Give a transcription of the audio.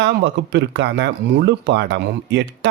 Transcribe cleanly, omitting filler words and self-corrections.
வகுப்பிற்கான முழு பாடமும் 8ஆம்